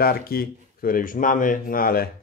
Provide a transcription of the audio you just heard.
Które już mamy, no ale